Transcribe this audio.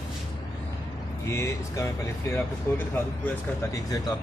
ये इसका मैं पहले फ्लेयर आपको खोल के दिखा दूँ पूरा इसका, ताकि एग्जैक्ट आप।